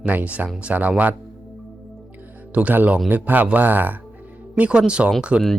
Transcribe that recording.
ในสังสารวัฏ ทุกท่านลองนึกภาพว่า มีคนสองคน